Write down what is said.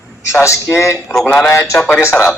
शासकीय रुग्णालयाच्या परिसरात.